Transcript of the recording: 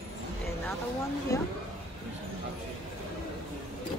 Another one here.